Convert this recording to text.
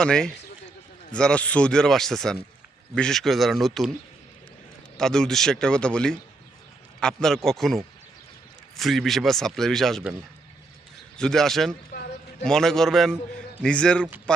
মানে যারা সৌদি আরব আসতে চান, বিশেষ করে যারা নতুন, তাদের উদ্দেশ্যে একটা কথা বলি, আপনারা কখনো ফ্রি ভিসা বা সাপ্লাই ভিসা আসবেন না। যদি আসেন, মনে করবেন নিজের।